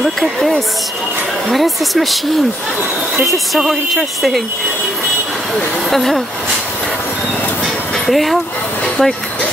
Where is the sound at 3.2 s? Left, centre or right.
Centre.